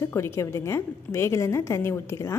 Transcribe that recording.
கொதிக்க விடுங்க. வேகலைன்னா தண்ணி ஊற்றிக்கலாம்.